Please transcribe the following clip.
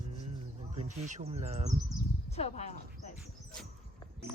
เป็นพื้นที่ชุ่มน้ำ 侧拍好，再一次。